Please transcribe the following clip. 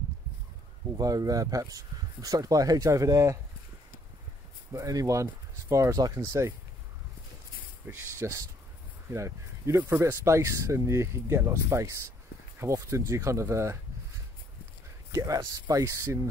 Although perhaps obstructed by a hedge over there, not anyone as far as I can see, which is just, you know, you look for a bit of space and you can get a lot of space. How often do you kind of get that space in